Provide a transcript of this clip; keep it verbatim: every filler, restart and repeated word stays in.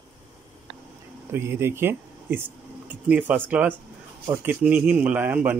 तो ये देखिए इस कितनी फर्स्ट क्लास और कितनी ही मुलायम बन।